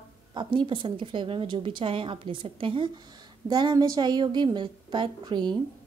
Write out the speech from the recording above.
अपनी पसंद के फ्लेवर में जो भी चाहें आप ले सकते हैं। Then हमें चाहिए होगी milk pack cream.